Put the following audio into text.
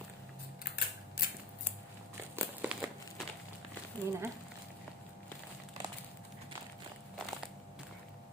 นี่นะ